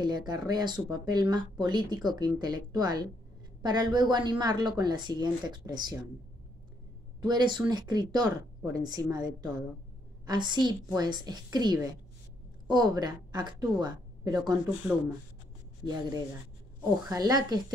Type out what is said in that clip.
Le acarrea su papel más político que intelectual, para luego animarlo con la siguiente expresión: Tú eres un escritor por encima de todo. Así pues, escribe, obra, actúa, pero con tu pluma. Y agrega: ojalá que este